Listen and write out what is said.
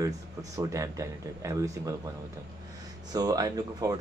Were so damn talented, every single one of them. So I'm looking forward.